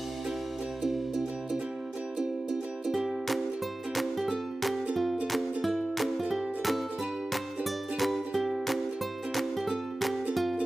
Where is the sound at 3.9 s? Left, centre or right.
Centre.